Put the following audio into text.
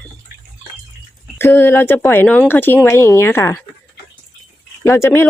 คือเราจะปล่อยน้องเขาทิ้งไว้อย่างเงี้ยค่ะ เราจะไม่